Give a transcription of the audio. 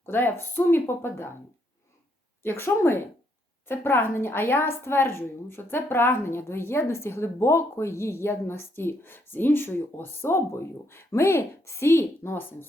Куди я в сумі попадаю. Якщо ми це прагнення, а я стверджую, що це прагнення до єдності, глибокої єдності з іншою особою, ми всі носимо.